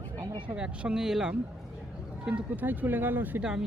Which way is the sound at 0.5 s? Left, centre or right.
Centre.